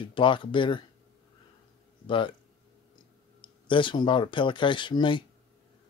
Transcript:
Block a bitter, but this one bought a pillowcase from me.